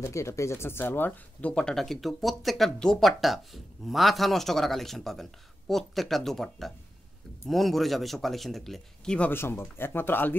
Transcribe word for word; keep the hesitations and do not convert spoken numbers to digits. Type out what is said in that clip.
এটা পেয়ে যাচ্ছেন সালোয়ার, দোপাট্টাটা কিন্তু প্রত্যেকটা দোপাট্টা মাথা নষ্ট করা কালেকশন পাবেন। প্রত্যেকটা দোপাট্টা মন ভরে যাবে সব কালেকশন দেখলে। কিভাবে সম্ভব? একমাত্র আলবি।